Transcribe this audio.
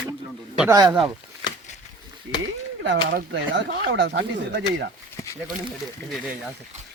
எங்கடா அறக்க அது காண விடாது, தண்ணி தான் செய்யறான். இதை கொண்டு.